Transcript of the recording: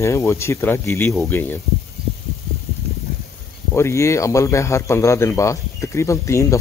हैं वो अच्छी तरह गीली हो गई हैं। और ये अमल मैं हर 15 दिन बाद तकरीबन 3 दफ़ा।